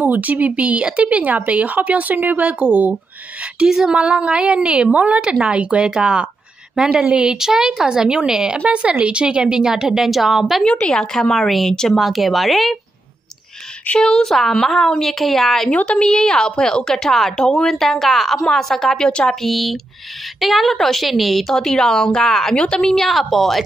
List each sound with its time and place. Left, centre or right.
0.0 s speech: right
3.5 s a woman's voice: centre
10.9 s a woman's voice: centre
13.9 s a woman's voice: centre
15.7 s a woman's voice: left
16.0 s a woman's voice: centre
19.4 s a woman's voice: centre